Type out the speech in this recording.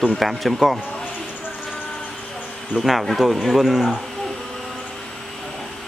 Tùng8.com. Lúc nào chúng tôi cũng luôn.